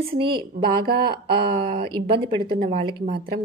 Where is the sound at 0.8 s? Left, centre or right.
Right.